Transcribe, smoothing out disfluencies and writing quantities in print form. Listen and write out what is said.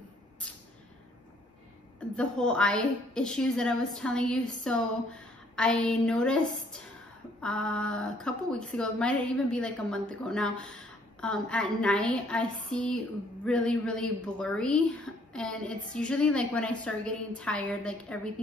The whole eye issues that I was telling you. So I noticed a couple weeks ago, it might even be like a month ago now, at night I see really, really blurry, and it's usually like when I start getting tired, like everything.